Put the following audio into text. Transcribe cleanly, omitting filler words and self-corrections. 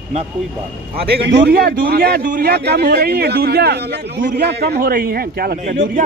ना कोई बात। दूरियां कम हो रही हैं, दूरियां कम हो रही हैं, क्या लगता है दूरियां?